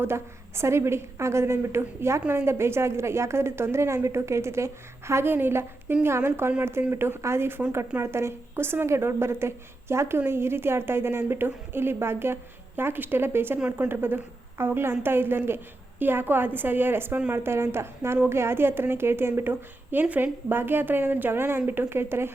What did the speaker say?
ಹೌದಾ, ಸರಿ ಬಿಡಿ ಹಾಗಾದ್ರೆ ಅಂದ್ಬಿಟ್ಟು, ಯಾಕೆ ನನ್ನಿಂದ ಬೇಜಾರಾಗಿದ್ರೆ, ಯಾಕಾದರೂ ತೊಂದರೆನ ಅಂದ್ಬಿಟ್ಟು ಕೇಳ್ತಿದ್ರೆ, ಹಾಗೇನೂ ಇಲ್ಲ, ನಿಮಗೆ ಆಮೇಲೆ ಕಾಲ್ ಮಾಡ್ತೀನಿ ಅಂದ್ಬಿಟ್ಟು ಆದಿ ಫೋನ್ ಕಟ್ ಮಾಡ್ತಾನೆ. ಕುಸುಮಗೆ ಡೌಟ್ ಬರುತ್ತೆ, ಯಾಕೆ ಇವನು ಈ ರೀತಿ ಆಡ್ತಾ ಇದ್ದಾನೆ ಅಂದ್ಬಿಟ್ಟು. ಇಲ್ಲಿ ಭಾಗ್ಯ ಯಾಕೆ ಇಷ್ಟೆಲ್ಲ ಬೇಜಾರು ಮಾಡ್ಕೊಂಡಿರ್ಬೋದು, ಆವಾಗಲೂ ಅಂತ ಇದ್ಲು ನನಗೆ, ಯಾಕೋ ಆದಿ ಸರಿಯಾಗಿ ರೆಸ್ಪಾಂಡ್ ಮಾಡ್ತಾಯಿಲ್ಲ ಅಂತ. ನಾನು ಹೋಗಿ ಆದಿ ಹತ್ರನೇ ಕೇಳ್ತೀನಿ ಅಂದ್ಬಿಟ್ಟು, ಏನು ಫ್ರೆಂಡ್ ಭಾಗ್ಯ ಹತ್ರ ಏನಾದರೂ ಜಗಳನ ಅಂದ್ಬಿಟ್ಟು ಕೇಳ್ತಾರೆ.